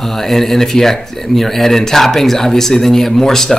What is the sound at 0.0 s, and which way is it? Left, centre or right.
Speech, centre.